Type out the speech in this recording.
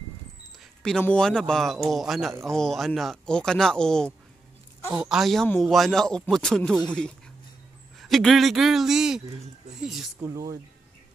Pinamuana ba? O ana, o ana, o kana o. Oh, I am Moana of Motunui. Hey, girly, girly. Ay, Diyos ko, Lord.